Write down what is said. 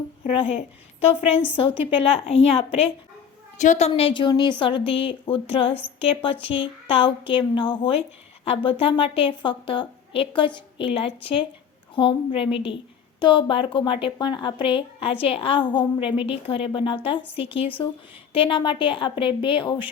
રહે. તો ફ્રેન્ડ્સ, સૌથી પહેલાં અહીંયા આપણે જો તમને જૂની શરદી, ઉધરસ કે પછી તાવ કેમ ન હોય, આ બધા માટે ફક્ત એક જ ઈલાજ છે, હોમ રેમેડી. તો બાળકો માટે પણ આપણે આજે આ હોમ રેમેડી ઘરે બનાવતા શીખીશું. તેના માટે આપણે બે.